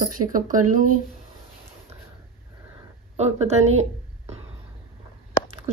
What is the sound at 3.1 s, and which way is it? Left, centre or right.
Speech, right.